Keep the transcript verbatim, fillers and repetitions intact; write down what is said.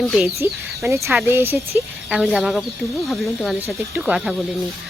পেয়েছি, মানে ছাদে এসেছি, এখন জামা কাপড় তুলবো, ভাবলাম তোমাদের সাথে একটু কথা বলে নিই।